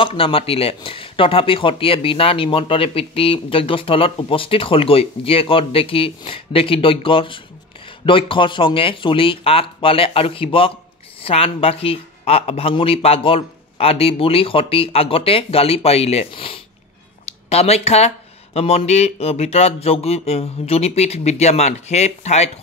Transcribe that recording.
নামাতিলে। তথাপি সতীয়ে বিনা নিমন্ত্ৰণে পিতৃ যজ্ঞস্থলত উপস্থিত হ'লগৈ। জীয়েকক দেখি দেখি দক্ষ খঙে চুলি আগ পালে আৰু শিৱক চানবাসী, ভাঙুৰী, পাগল আদি বুলি সতীৰ আগতে গালি পাৰিলে। কামাখ্যা মন্দিৰ ভিতৰত যোনিপীঠ বিদ্যমান। সেই ঠাইত।